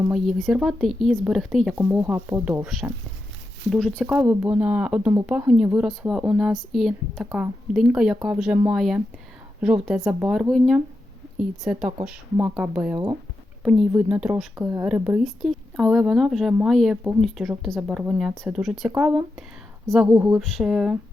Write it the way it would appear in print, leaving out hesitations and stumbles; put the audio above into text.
Їх зірвати і зберегти якомога подовше. Дуже цікаво, бо на одному пагоні виросла у нас і така динька, яка вже має жовте забарвлення, і це також Макабео. По ній видно трошки ребристість, але вона вже має повністю жовте забарвлення. Це дуже цікаво. Загугливши